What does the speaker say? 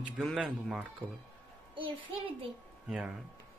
Hiç bilmeerim bu markaları. Infiniti. Ya.